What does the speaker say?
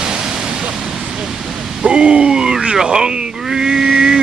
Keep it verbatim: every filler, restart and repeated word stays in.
Who's hungry?